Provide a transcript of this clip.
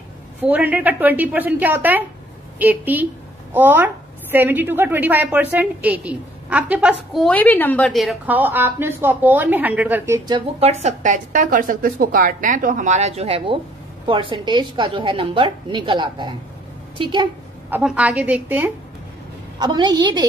400 का 20% क्या होता है 80, और 72 का 25% 80। आपके पास कोई भी नंबर दे रखा हो, आपने उसको अपॉन में 100 करके जब वो कट सकता है, जितना कर सकते है उसको काटना है, तो हमारा जो है वो परसेंटेज का जो है नंबर निकल आता है। ठीक है, अब हम आगे देखते हैं। अब हमने ये